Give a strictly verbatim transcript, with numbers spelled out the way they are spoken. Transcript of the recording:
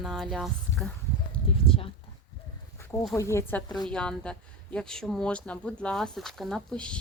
Аляска, дівчата. В кого є ця троянда? Якщо можна, будь ласочка, напишіть.